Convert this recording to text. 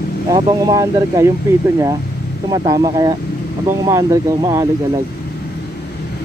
Habang umaandar ka, yung pito niya tumatama, kaya habang umaandar ka, umaalag-alag.